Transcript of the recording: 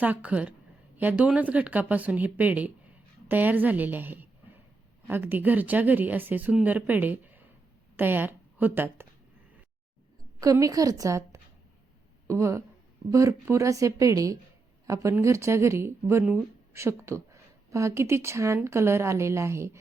साखर या दोनच घटकापासून हे पेढे तयार झालेले आहे. अगदी घरच्या घरी असे सुंदर पेढे तयार होतात. कमी खर्चात व भरपूर असे पेढे आपण घरच्या घरी बनवू शकतो. पहा किती छान कलर आलेला आहे.